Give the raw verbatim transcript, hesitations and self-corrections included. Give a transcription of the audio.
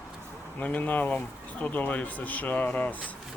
Номіналом сто доларів С Ш А раз.